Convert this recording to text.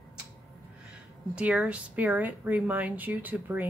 Dear Spirit reminds you to bring